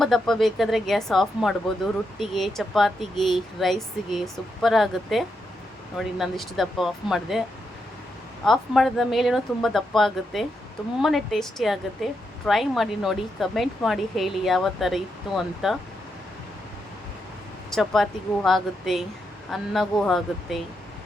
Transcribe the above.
ದಪ್ಪ ಬೇಕಾದರೆ gas off ಮಾಡ್ಬೋದು. ರೊಟ್ಟಿಗೆ, ಚಪಾತಿಗೆ, ರೈಸ್ಗೆ ಸೂಪರ್ ಆಗುತ್ತೆ. ನೋಡಿ, ನಾನು ಇಷ್ಟು ದಪ್ಪ ಆಫ್ ಮಾಡಿದೆ. ಆಫ್ ಮಾಡಿದ ಮೇಲೇನೂ ತುಂಬ ದಪ್ಪ ಆಗುತ್ತೆ, ತುಂಬಾ ಟೇಸ್ಟಿ ಆಗುತ್ತೆ. ಟ್ರೈ ಮಾಡಿ ನೋಡಿ, ಕಮೆಂಟ್ ಮಾಡಿ ಹೇಳಿ ಯಾವ ಥರ ಇತ್ತು ಅಂತ. ಚಪಾತಿಗೂ ಆಗುತ್ತೆ, ಅನ್ನಗೂ ಆಗುತ್ತೆ.